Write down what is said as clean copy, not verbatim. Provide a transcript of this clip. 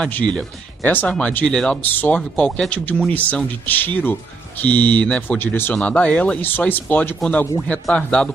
Armadilha. Essa armadilha, ela absorve qualquer tipo de munição, de tiro que, né, for direcionada a ela e só explode quando algum retardado